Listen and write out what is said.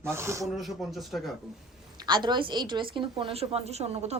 মাত্র 1550 টাকা আপু। আদারওয়াইজ এই ড্রেস কিন্তু 1550 অন্য কোথাও।